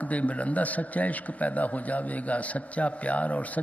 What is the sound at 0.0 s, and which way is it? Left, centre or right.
A man's voice, left.